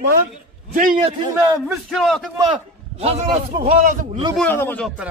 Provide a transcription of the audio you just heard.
Jennatingmi, mushkulotingmi, Hazorasp Xorazm, любой odamga javob beraman.